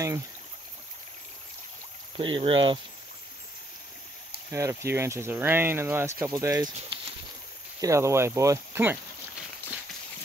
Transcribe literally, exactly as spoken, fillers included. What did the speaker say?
Pretty rough. Had a few inches of rain in the last couple days. Get out of the way, boy. Come here.